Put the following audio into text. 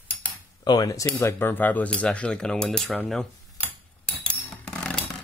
Oh, and it seems like Burn Fireblaze is actually going to win this round now.